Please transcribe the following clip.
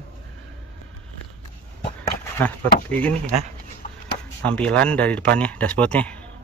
Nah, seperti ini ya tampilan dari depannya, dashboardnya.